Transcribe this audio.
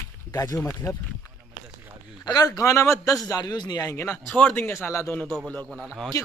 गाजो मतलब अगर गाना में 10,000 व्यूज नहीं आएंगे ना, छोड़ देंगे साला दोनों दो ब्लॉग बनाना। हाँ।